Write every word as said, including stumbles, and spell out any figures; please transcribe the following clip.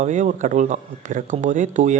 ஒரு கடவுள் தான். பிறக்கும் போதே தூய.